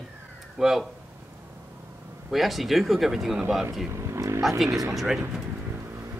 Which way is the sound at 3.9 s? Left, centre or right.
Right.